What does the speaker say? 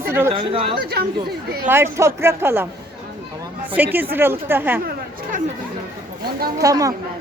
Liralık. Hayır, toprak alam. 8 liralık da he. Tamam.